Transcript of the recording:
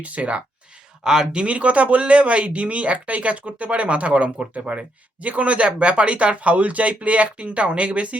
সেরা। আর ডিমির কথা বললে ভাই, ডিমি একটাই কাজ করতে পারে, মাথা গরম করতে পারে। যে কোনো ব্যাপারেই তার ফাউল চাই, প্লে অ্যাক্টিংটা অনেক বেশি।